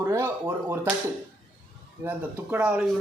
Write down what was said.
ஒரு தட்டு. இது அந்த துக்கடாவில்.